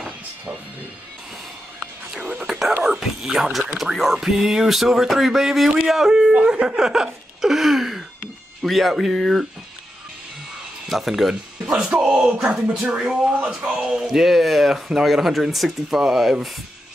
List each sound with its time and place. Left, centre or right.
2.5 s music: centre
3.6 s speech: centre
10.9 s speech: centre